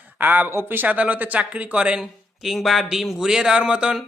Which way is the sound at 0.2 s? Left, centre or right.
Right.